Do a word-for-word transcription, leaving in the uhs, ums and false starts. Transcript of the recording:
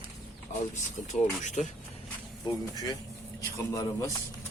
Az bir sıkıntı olmuştu. Bugünkü çıkımlarımız.